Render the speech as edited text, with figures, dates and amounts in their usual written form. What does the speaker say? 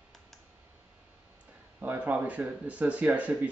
Oh, I probably should. It says here I should be